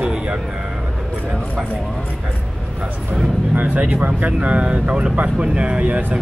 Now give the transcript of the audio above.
Yang ataupun tempat yang diberikan sumbangan. Saya difahamkan tahun lepas pun Yayasan.